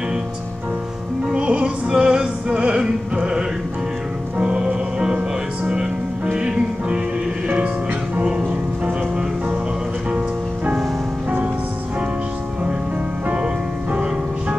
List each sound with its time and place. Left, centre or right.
1.3 s music: right
6.3 s music: centre
10.1 s music: right